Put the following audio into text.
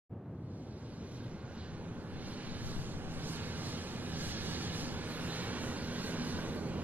(no speech)